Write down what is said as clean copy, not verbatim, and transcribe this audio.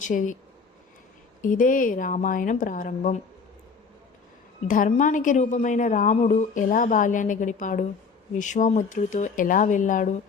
ఇదే రామాయణం ప్రారంభం. ధర్మానికి రూపమైన రాముడు ఎలా బాల్యాన్ని గడిపాడు? విశ్వామిత్రుడితో ఎలా వెళ్ళాడు?